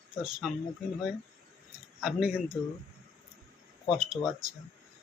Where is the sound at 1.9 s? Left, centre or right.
Centre.